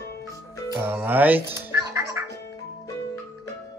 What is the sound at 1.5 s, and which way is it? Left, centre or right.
Music, centre.